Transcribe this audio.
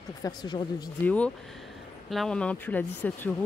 Pour faire ce genre de vidéo. Là, on a un pull à 17 €.